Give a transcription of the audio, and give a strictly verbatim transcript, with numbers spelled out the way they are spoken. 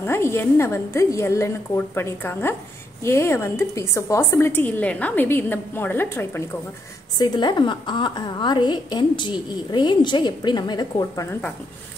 என்னை வந்து எல்லுன்னு கோட் பண்ணியிருக்காங்க, ஏயை வந்து B. So possibility இல்லைன்னா மேபி இந்த மாடலை ட்ரை பண்ணிக்கோங்க. ஸோ இதில் நம்ம ஆர்ஏஎன்ஜிஇ ரேஞ்சை எப்படி நம்ம இதை கோட் பண்ணணும்னு பார்க்கணும்.